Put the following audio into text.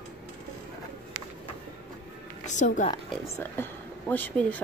So guys, what should be the